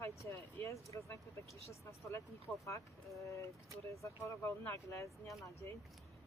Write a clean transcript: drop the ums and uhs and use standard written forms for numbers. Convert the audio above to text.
Słuchajcie, jest w Rożnach taki 16-letni chłopak, który zachorował nagle z dnia na dzień.